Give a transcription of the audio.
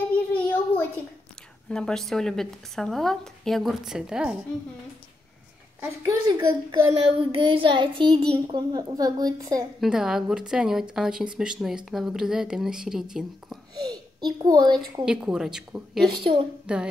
Я вижу ее ротик. Она больше всего любит салат и огурцы, да? Угу. А скажи, как она выгрызает серединку в огурце. Да, огурцы, она очень смешно ест. Она выгрызает именно серединку. И корочку. И корочку. И все. Да.